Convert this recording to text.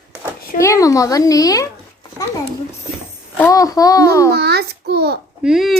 ఏమమ్మా అవన్నీ? ఓహో. మాస్క్.